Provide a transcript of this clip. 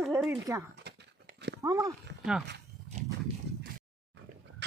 കയറിയിരിക്കാം മാമാ. ആ.